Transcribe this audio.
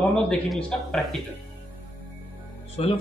तो हम लोग देखेंगे इसका practical. So hello.